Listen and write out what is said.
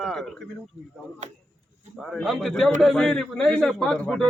आमच्या तेवढ्या विहिरी नाही ना, 5 फुट.